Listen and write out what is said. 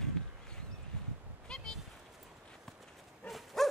Kippie.